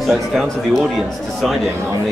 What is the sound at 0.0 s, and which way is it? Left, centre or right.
Speech, centre.